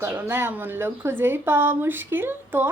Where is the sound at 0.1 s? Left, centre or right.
Right.